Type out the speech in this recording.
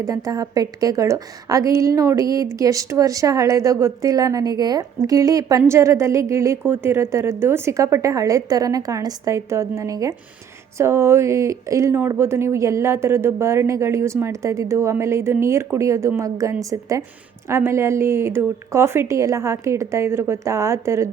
ಇದ್ದಂತಹ ಪೆಟ್ಟಿಗೆಗಳು. ಹಾಗೆ ಇಲ್ಲಿ ನೋಡಿ, ಇದು ಎಷ್ಟು ವರ್ಷ ಹಳೇದೋ ಗೊತ್ತಿಲ್ಲ ನನಗೆ. ಗಿಳಿ ಪಂಜರದಲ್ಲಿ ಗಿಳಿ ಕೂತಿರೋ ಥರದ್ದು ಸಿಕ್ಕಾಪಟ್ಟೆ ಹಳೆ ಥರನೇ ಕಾಣಿಸ್ತಾ ಇತ್ತು ಅದು ನನಗೆ. ಸೊ ಇಲ್ಲಿ ನೋಡ್ಬೋದು ನೀವು ಎಲ್ಲ ಥರದ್ದು ಭರಣಿಗಳು ಯೂಸ್ ಮಾಡ್ತಾ ಇದ್ದಿದ್ದು. ಆಮೇಲೆ ಇದು ನೀರು ಕುಡಿಯೋದು ಮಗ್ ಅನಿಸುತ್ತೆ. ಆಮೇಲೆ ಅಲ್ಲಿ ಇದು ಕಾಫಿ ಟೀ ಎಲ್ಲ ಹಾಕಿ ಇಡ್ತಾಯಿದ್ರು ಗೊತ್ತಾ, ಆ ಥರದ್ದು.